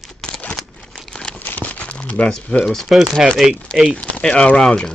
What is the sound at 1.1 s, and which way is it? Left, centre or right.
Crumpling, centre.